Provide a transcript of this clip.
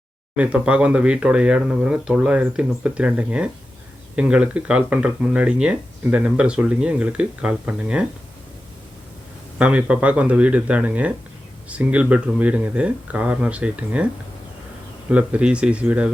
இப்போ பார்க்க வந்த வீட்டோட ஏடு நம்பருங்க 932ங்க. எங்களுக்கு கால் பண்ணுறதுக்கு முன்னாடிங்க இந்த நம்பரை சொல்லிங்க, எங்களுக்கு கால் பண்ணுங்கள். நாம் இப்போ பார்க்க வந்த வீடு இதுதானுங்க. சிங்கிள் பெட்ரூம் வீடுங்க இது. கார்னர் சைட்டுங்க. நல்ல பெரிய சைஸ் வீடாகவே.